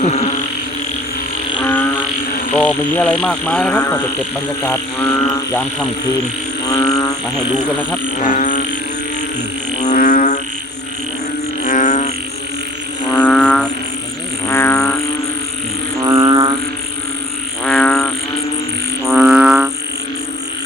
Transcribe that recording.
ก็ไม่มีอะไรมากมายนะครับ ก็จะเก็บบรรยากาศ ยามค่ำคืน มาให้ดูกันนะครับว่า ครับ